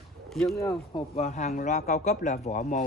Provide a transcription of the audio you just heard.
Những hộp hàng loa cao cấp là vỏ màu.